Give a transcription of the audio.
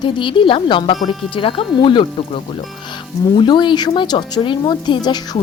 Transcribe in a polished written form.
দিয়ে দিলাম লম্বা করে কেটে রাখা মূলোর টুকরোগুলো। মূলো এই সময় চচ্চড়ির মধ্যে যা